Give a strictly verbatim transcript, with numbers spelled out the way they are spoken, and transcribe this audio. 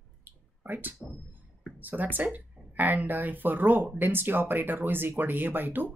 Right? So that's it. And uh, if a rho density operator rho is equal to A by two.